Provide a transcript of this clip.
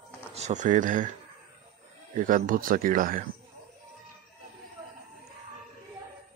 सफ़ेद है, एक अद्भुत सा कीड़ा है।